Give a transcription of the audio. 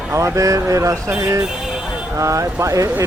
আমাদের এই রাজশাহীর।